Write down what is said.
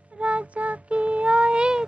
राजा की आए।